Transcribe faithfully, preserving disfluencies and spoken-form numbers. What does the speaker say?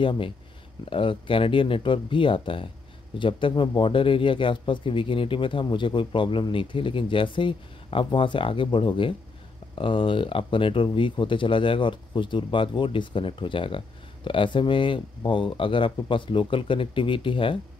में Canadian network भी आता है। तो जब तक मैं बॉर्डर एरिया के आसपास की विकिनिटी में था, मुझे कोई प्रॉब्लम नहीं थी, लेकिन जैसे ही आप वहाँ से आगे बढ़ोगे, आपका नेटवर्क वीक होते चला जाएगा और कुछ दूर बाद वो डिस्कनेक्ट हो जाएगा। तो ऐसे में अगर आपके पास लोकल कनेक्टिविटी है।